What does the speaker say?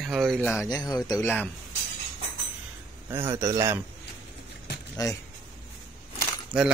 Hơi là giấy hơi tự làm, giấy hơi tự làm. Đây. Đây.